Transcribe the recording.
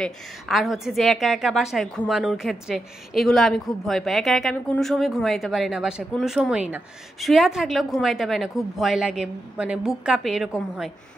আর হচ্ছে যে একা একা বাসায় ঘুমানোর ক্ষেত্রে, এগুলো আমি খুব ভয় পাই। একা একা আমি কোনো সময় ঘুমাইতে পারি না বাসায়, কোনো সময়ই না। শুয়া থাকলেও ঘুমাইতে পারি না, খুব ভয় লাগে, মানে বুক কাঁপে এরকম হয়।